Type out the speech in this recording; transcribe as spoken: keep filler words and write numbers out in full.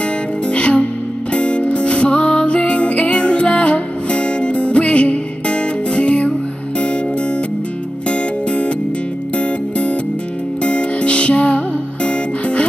Help falling in love with you. Shall